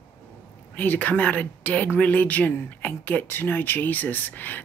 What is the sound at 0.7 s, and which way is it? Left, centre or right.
Speech, left.